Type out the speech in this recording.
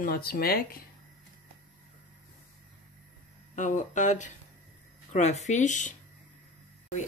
Nutmeg. I will add crayfish. We